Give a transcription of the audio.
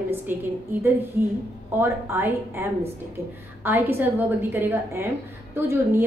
Mistaken, either he or I am mistaken. I के साथ verb agree करेगा M, तो जो नियर।